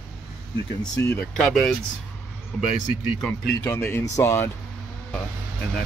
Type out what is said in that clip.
You can see the cupboards are basically complete on the inside, and that.